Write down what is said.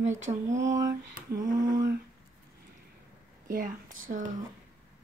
Make some more, more. Yeah, so.